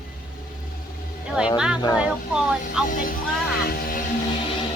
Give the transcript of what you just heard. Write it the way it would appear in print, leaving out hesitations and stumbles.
เหนื่อยมากเลยทุกคน เอาเป็นว่า